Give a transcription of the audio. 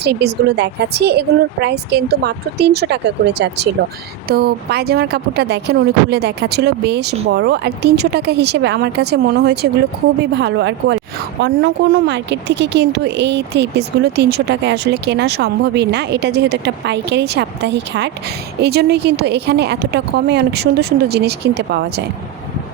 Three পিসগুলো দেখাচ্ছি, এগুলোর প্রাইস কিন্তু মাত্র 300 টাকা করে চাচ্ছিল। তো পায়জামার কাপড়টা দেখেন, উনি খুলে দেখাচ্ছিল, বেশ বড়। আর 300 টাকা হিসেবে আমার কাছে মনে হয়েছে এগুলো খুবই ভালো আর কোয়ালিটি। অন্য কোনো মার্কেট থেকে কিন্তু এই থ্রি পিসগুলো 300 টাকায় আসলে কেনা সম্ভবই না। এটা যেহেতু একটা পাইকারি সাপ্তাহিক হাট, এই জন্যই কিন্তু এখানে এতটা কমে অনেক সুন্দর সুন্দর জিনিস কিনতে পাওয়া যায়।